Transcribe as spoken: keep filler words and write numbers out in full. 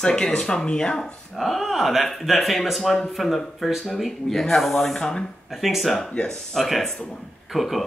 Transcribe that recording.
Second is from Meowth. Ah, that that famous one from the first movie? Yes. You have a lot in common? I think so. Yes. Okay. That's the one. Cool, cool.